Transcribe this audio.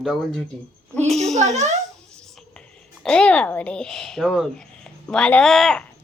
Double ঝুটি। নিচু করো। এ বাবারে। কেমন? বলো।